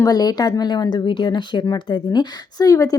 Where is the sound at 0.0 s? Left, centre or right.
Left.